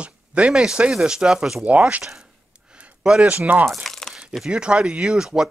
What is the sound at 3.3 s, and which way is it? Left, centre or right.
Speech, right.